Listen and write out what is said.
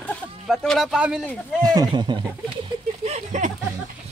Batula family. Yeah!